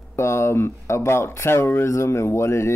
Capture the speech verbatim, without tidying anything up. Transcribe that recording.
Um, about terrorism and what it